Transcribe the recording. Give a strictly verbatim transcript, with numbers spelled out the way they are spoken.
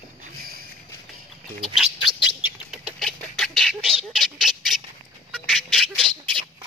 Tuh.